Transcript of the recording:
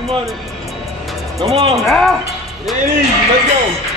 Money. Come on. It ain't easy. Let's go.